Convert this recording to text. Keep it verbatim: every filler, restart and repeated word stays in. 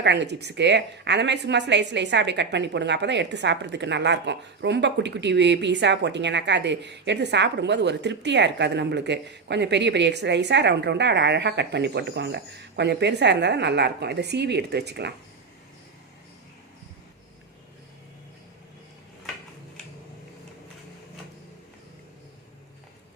கிழங்கு சிப்ஸுக்கு அந்த மாதிரி சும்மா ஸ்லைஸ் ஸ்லைஸாக அப்படியே கட் பண்ணி போடுங்க. அப்போ தான் எடுத்து சாப்பிட்றதுக்கு நல்லாயிருக்கும். ரொம்ப குட்டி குட்டி பீஸாக போட்டிங்கனாக்கா அது எடுத்து சாப்பிடும்போது ஒரு திருப்தியாக இருக்காது நம்மளுக்கு. கொஞ்சம் பெரிய பெரிய ஸ்லைஸாக ரவுண்ட் ரவுண்டாக அழகாக கட் பண்ணி போட்டுக்கோங்க. கொஞ்சம் பெருசாக இருந்தால் தான் நல்லாயிருக்கும். இதை சீவி எடுத்து வச்சுக்கலாம்.